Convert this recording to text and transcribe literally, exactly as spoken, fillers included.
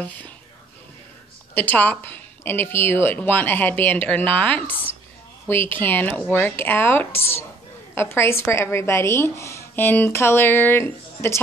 The top, and if you want a headband or not, we can work out a price for everybody. And color the top.